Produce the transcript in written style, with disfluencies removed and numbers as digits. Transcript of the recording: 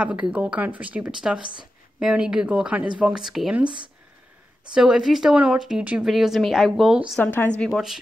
Have a Google account for stupid stuffs. My only Google account is Vonks Games. So if you still want to watch YouTube videos of me, I will sometimes be